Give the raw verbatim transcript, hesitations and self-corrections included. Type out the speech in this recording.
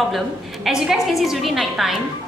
Problem. As you guys can see, it's already night time.